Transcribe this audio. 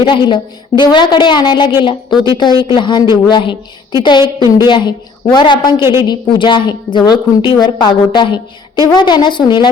राहिलं. देवळाकडे आणायला गेला तो. तिथं एक लहान देऊळ आहे, तिथं एक पिंडी आहे, वर आपण केलेली पूजा आहे, जवळ खुंटीवर पागोट आहे. तेव्हा त्यांना सुनेला.